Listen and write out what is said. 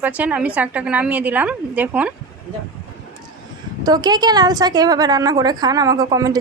পাচ্ছেন আমি শাকটাকে নামিয়ে দিলাম, দেখুন। তো কে কে লাল শাক এইভাবে রান্না করে খান আমাকে কমেন্টে।